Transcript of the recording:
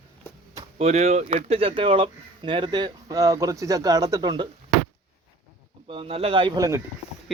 ഒരു 8 ചക്കയോളം നേരത്തെ കുറച്ച് ചക്ക അടത്തിട്ടുണ്ട്. അപ്പോൾ നല്ല കായ്ഫലം കിട്ടി.